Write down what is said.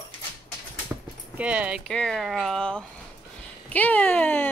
Good girl. Good.